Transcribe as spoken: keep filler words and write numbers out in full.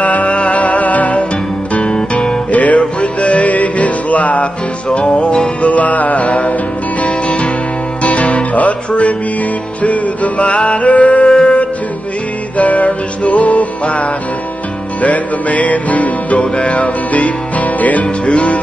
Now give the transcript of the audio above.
Every day his life is on the line. A tribute to the miner, to me there is no finer than the men who go down deep into